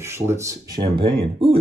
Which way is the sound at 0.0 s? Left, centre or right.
Centre.